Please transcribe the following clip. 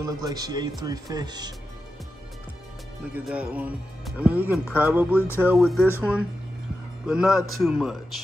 Look like she ate 3 fish. Look at that one. I mean, you can probably tell with this one, but not too much.